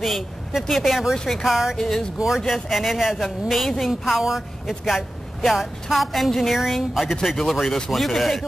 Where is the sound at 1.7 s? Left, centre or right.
Centre.